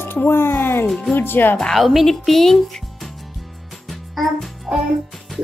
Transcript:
One. Good job. How many pink?